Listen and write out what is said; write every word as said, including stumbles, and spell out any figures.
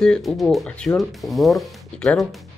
Hubo acción, humor y, claro,